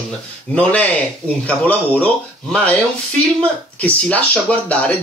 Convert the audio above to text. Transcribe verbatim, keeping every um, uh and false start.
Non è un capolavoro, ma è un film che si lascia guardare.